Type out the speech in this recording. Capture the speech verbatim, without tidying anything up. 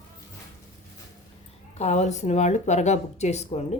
కావాల్సిన వాళ్ళు త్వరగా బుక్ చేసుకోండి.